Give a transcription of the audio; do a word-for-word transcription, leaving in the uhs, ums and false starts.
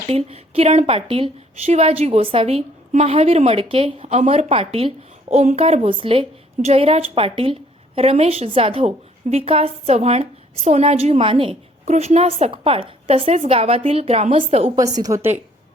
पाटील, किरण पाटील, शिवाजी गोसावी, महावीर मडके, अमर पाटील, ओमकार भोसले, जयराज पाटील, रमेश जाधव, विकास चव्हाण, सोनाजी माने, कृष्णा सकपाळ तसेच गावातील ग्रामस्थ उपस्थित होते.